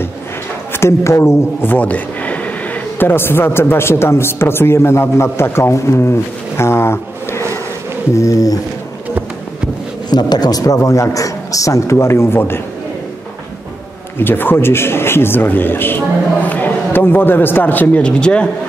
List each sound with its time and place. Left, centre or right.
0.7 s a man's voice: left
1.7 s speech: left
8.1 s a man's voice: left
10.0 s a man's voice: left
14.2 s a man's voice: left; by 18.5 s centre